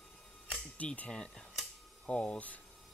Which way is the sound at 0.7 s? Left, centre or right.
Left.